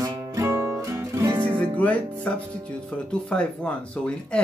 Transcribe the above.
This is a great substitute for a 2-5-1. So in